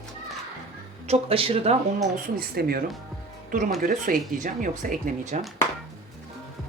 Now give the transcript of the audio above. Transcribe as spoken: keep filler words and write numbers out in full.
Çok aşırı da unlu olsun istemiyorum. Duruma göre su ekleyeceğim, yoksa eklemeyeceğim.